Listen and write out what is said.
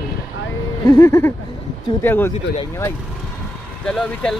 चूतिया घोषित हो जाएंगे भाई। चलो अभी चल।